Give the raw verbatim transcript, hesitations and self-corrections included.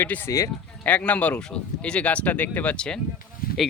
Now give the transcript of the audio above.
ডায়াবেটিসের এক নম্বর ওষুধ। এই যে গাছটা দেখতে পাচ্ছেন, এই।